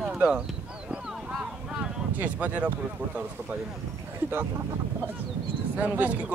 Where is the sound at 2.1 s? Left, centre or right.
Right.